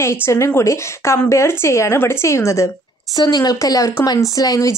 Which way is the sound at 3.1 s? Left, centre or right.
Left.